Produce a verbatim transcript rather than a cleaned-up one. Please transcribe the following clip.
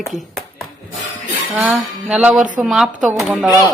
ಆಕಿ. ಹಾ, ನೆಲ ಒರ್ಸು ಮಾಪ್ ತಗೋ ಬಂದಳ.